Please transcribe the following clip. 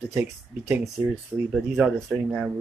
to be taken seriously. But these are the 39